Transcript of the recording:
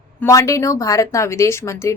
મોન્ડેનો ભારતના વિદેશ મંત્રી.